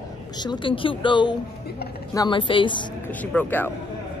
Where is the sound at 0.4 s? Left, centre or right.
Centre.